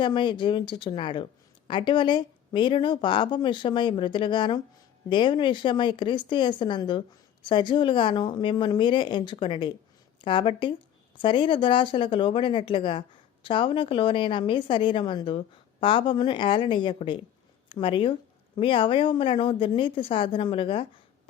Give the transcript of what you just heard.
విషయమై జీవించుచున్నాడు. అటువలే మీరును పాపం విషయమై మృతులుగాను దేవుని విషయమై క్రీస్తు యేసునందు సజీవులుగాను మిమ్మల్ని మీరే ఎంచుకొనుడి. కాబట్టి శరీర దురాశలకు లోబడినట్లుగా చావునకు లోనైన మీ శరీరమందు పాపమును ఏలనీయకుడి. మరియు మీ అవయవములను దుర్నీతి సాధనములుగా.